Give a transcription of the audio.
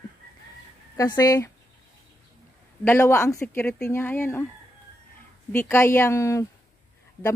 Kasi dalawa ang security niya. Ayan oh. Di kayang.